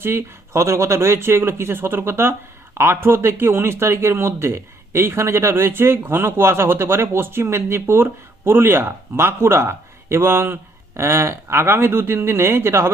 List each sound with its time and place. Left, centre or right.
0.0 s a man's voice: right